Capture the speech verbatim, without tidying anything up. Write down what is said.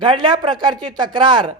घडल्या प्रकारची तक्रार.